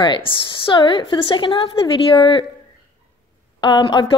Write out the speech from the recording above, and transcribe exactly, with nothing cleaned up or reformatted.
Alright, so for the second half of the video, um, I've got